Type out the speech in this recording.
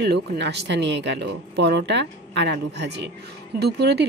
লোক নাস্তা নিয়ে গেল, পরোটা আর আলু ভাজি। দুপুরে দিল।